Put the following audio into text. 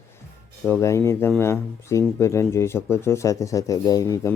તો ગાયની તમે આ સિંગ પેટર્ન જોઈ શકો છો, સાથે સાથે ગાયની તમે.